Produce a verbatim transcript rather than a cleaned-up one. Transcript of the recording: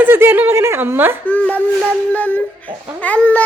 ಸತಿ ಅನ್ನು ಮಗನೇ, ಅಮ್ಮ.